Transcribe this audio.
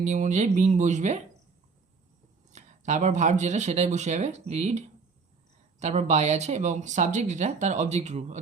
নিয়ম অনুযায়ী বিন বসবে, তারপর ভার্ব যেটা সেটাই বসে যাবে, রিড, তারপর বাই আছে এবং সাবজেক্ট যেটা তার অবজেক্ট রূপ।